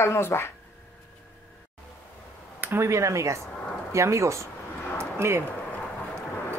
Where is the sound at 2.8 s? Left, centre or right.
Right.